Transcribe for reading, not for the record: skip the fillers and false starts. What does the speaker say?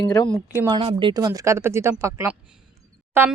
முக்கியமான அப்டேட்டும் வந்திருக்கு. அதை பற்றி தான் பார்க்கலாம்.